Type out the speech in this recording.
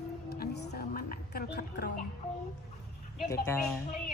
អានេះសើមិនដាក់កិលខិតក្រម កកា។